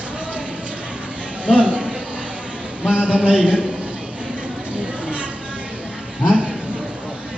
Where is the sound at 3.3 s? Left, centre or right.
Right.